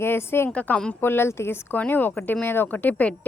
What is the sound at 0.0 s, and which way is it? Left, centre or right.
Speech, left.